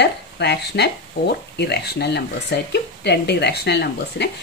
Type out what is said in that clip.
Rational or irrational numbers ആയിരിക്കും. രണ്ട് irrational നമ്പേഴ്സിനെ.